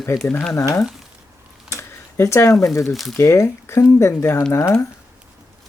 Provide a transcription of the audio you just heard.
베드는 하나, 일자형 밴드도 2개, 큰 밴드 하나,